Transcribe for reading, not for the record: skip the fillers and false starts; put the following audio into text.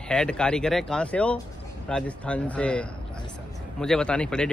Head कारीगर है, कहाँ से हो? राजस्थान से। राजस्थान से। मुझे बतानी पड़े।